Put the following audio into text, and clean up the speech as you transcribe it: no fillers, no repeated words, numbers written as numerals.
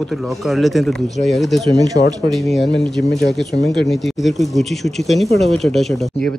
तो लॉक कर लेते हैं। तो दूसरा यार इधर स्विमिंग शॉर्ट्स पड़ी हुई हैं यार, मैंने जिम में जाके स्विमिंग करनी थी। इधर कोई गुची शुची का नहीं पड़ा हुआ चड्डा शड्डा। ये।